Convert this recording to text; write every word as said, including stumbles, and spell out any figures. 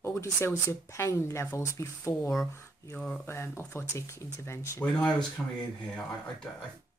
What would you say was your pain levels before your um, orthotic intervention? When I was coming in here, I, I, I,